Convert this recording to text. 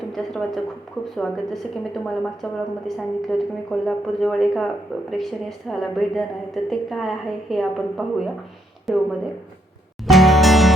तुमच्या सर्वांचं खूप खूप स्वागत. जसं की मी तुम्हाला मागच्या ब्लॉगमध्ये सांगितलं होतं की मी कोल्हापूरजवळ एका प्रेक्षणीय स्थळाला भेट देणार आहे, तर ते काय आहे हे आपण पाहूया व्हिडिओमध्ये.